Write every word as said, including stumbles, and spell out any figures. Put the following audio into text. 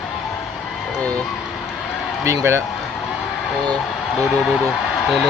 โอ้ วิ่งไปแล้ว โอ้ดูดูดูดูดู